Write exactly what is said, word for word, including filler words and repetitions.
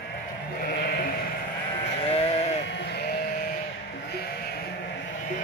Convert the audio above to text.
(no speech)